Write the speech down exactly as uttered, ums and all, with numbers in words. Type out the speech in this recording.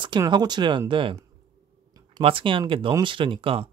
마스킹을 하고 칠해야 하는데 마스킹하는 게 너무 싫으니까.